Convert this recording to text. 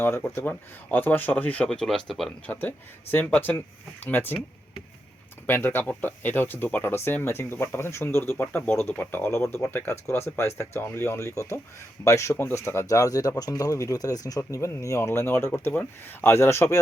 Order করতে পারেন, অথবা সরাসরি শপে চলে আসতে পারেন। সাথে সেম পাচ্ছেন ম্যাচিং প্যান্টের কাপড়টা, এটা হচ্ছে দোপাট্টাটা, সেম ম্যাচিং দোপাট্টা পাচ্ছেন, সুন্দর দোপাট্টা, বড় দোপাট্টা, অল ওভার দোপাট্টায় কাজ করা আছে। প্রাইস থাকছে অনলি অনলি কত? 2250 টাকা। যার যেটা পছন্দ হবে ভিডিও থেকে স্ক্রিনশট নেবেন, নিয়ে অনলাইনে অর্ডার করতে পারেন। আর যারা শপে